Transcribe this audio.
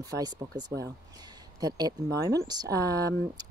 Facebook as well. But at the moment,